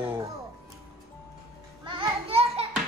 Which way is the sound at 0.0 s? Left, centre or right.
Centre.